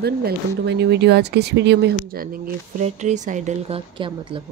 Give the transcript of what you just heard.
Welcome to my new video. आज की इस वीडियो में हम जानेंगे फ्रेट्रिसाइडल का क्या मतलब।